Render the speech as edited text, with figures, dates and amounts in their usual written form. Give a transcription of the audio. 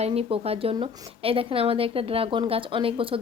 পারিনি পোকার জন্য। এই দেখেন আমাদের একটা ড্রাগন গাছ অনেক বছর।